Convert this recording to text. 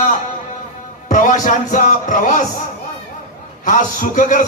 प्रवाशांचा प्रवास हा सुखकर.